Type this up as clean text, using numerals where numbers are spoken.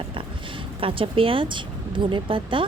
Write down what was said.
কাঁচা পেঁয়াজ, ধনেপাতা।